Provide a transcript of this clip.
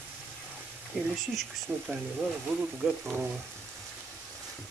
И лисичка в сметане у нас будут готовы.